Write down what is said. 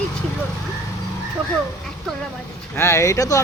ছিল না, ছোট একতলা বাড়ি ছিল। হ্যাঁ, এটা তো।